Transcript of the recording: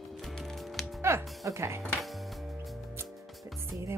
Okay. But see, they